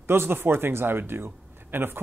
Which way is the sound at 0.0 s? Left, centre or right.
Right.